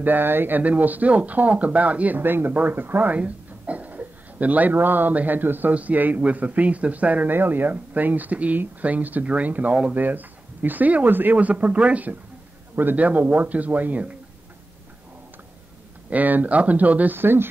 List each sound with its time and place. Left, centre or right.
0.0 s speech: right
2.1 s speech: right
7.3 s speech: right
16.1 s speech: right
17.2 s speech: right